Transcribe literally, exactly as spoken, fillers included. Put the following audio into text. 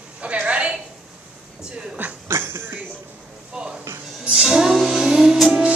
Okay, ready? Two, three, four.